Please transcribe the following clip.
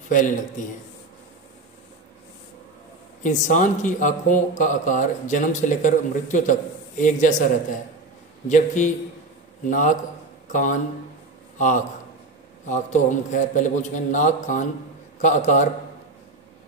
फैलने लगती हैं। इंसान की आँखों का आकार जन्म से लेकर मृत्यु तक एक जैसा रहता है, जबकि नाक, कान, आँख तो हम खैर पहले बोल चुके हैं, नाक कान का आकार।